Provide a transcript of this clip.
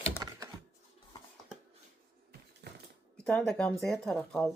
Bir tane de Gamze'ye tarak aldım.